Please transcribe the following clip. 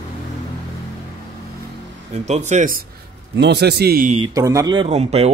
Entonces, no sé si tronarle